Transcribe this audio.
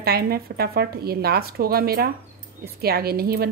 Time है, फटाफट ये लास्ट होगा मेरा, इसके आगे नहीं बन।